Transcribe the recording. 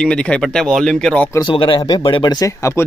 में दिखाई पड़ता है। वॉल्यूम के रॉकर्स वगैरह यहाँ पे बड़े बड़े से आपको।